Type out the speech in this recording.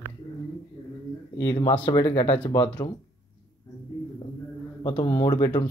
ఇది master bedroom attach bathroom. మొత్తం 3 bedrooms.